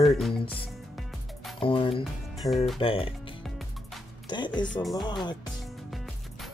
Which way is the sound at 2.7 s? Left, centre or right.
Left.